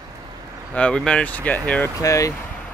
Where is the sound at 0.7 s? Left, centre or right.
Centre.